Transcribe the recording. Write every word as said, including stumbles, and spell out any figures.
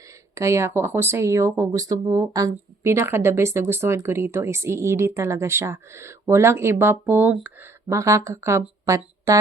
Kaya kung ako sa iyo, kung gusto mo, ang pinaka the best na gustuhan ko dito is iinit talaga siya. Walang iba pong makakakapantay.